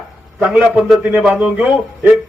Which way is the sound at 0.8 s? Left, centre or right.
Centre.